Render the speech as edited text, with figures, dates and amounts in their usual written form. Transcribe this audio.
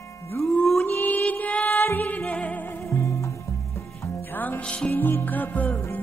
눈이 내리네 당신이 가버린.